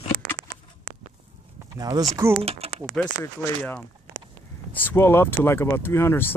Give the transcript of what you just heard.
Now this goo will basically swell up to like about 300